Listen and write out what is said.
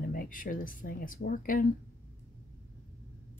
To make sure this thing is working.